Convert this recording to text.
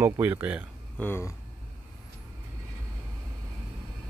못 보일 거예요.